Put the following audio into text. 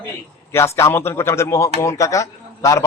কে আজকে আমন্ত্রণ করছে আমাদের মোহন কাকা, তার।